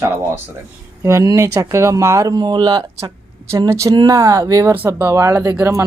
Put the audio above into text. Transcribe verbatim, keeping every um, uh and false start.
చాలా బాగా వస్తుంది. ఇవన్నీ చక్కగా మారుమూల చక్- చిన్న చిన్న వీవర్స్ అబ్బా, వాళ్ళ దగ్గర.